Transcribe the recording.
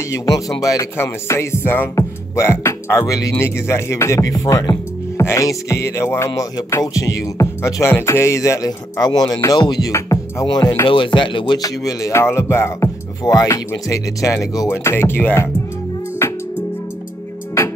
You want somebody to come and say something, but I really niggas out here just be fronting. I ain't scared, that's why I'm up here approaching you. I'm trying to tell you exactly, I want to know you. I want to know exactly what you really all about before I even take the time to go and take you out.